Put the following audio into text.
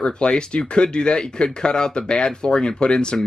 replaced. You could do that. You could cut out the bad flooring and put in some